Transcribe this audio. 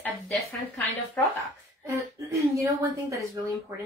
a different kind of product. And you know, one thing that is really important.